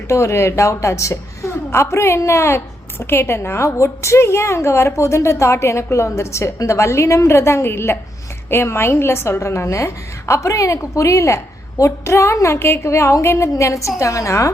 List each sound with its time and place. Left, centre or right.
0.1 s a woman's voice: left